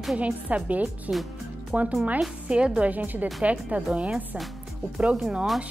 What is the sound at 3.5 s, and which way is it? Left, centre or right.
Speech, right.